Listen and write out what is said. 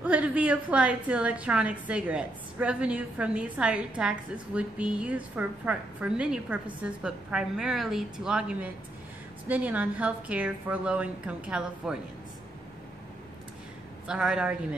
Would be applied to electronic cigarettes. Revenue from these higher taxes would be used for many purposes, but primarily to augment spending on health care for low-income Californians. It's a hard argument.